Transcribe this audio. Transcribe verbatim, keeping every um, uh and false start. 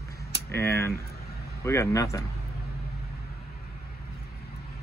And we got nothing.